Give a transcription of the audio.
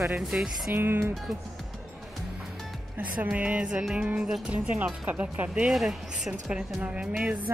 45. Essa mesa linda, 39 cada cadeira, 149 a mesa.